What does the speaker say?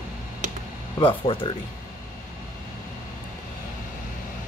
About 4:30.